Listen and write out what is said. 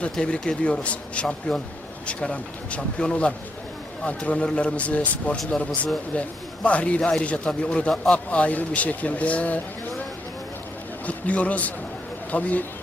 Da tebrik ediyoruz. Şampiyon çıkaran, şampiyon olan antrenörlerimizi, sporcularımızı ve Bahri'yi de ayrıca tabii onu da apayrı bir şekilde kutluyoruz. Tabii.